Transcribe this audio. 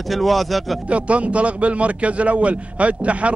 الواثق تنطلق بالمركز الأول. التحرك.